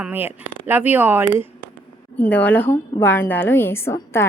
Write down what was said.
சமையல். Love you all. இந்த உலகம் வாழ்ந்தாலும் ஏசும்.